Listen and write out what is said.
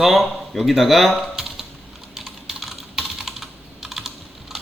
여기다가.